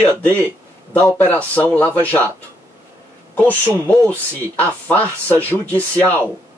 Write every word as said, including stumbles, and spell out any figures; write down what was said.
D da Operação Lava Jato. Consumou-se a farsa judicial.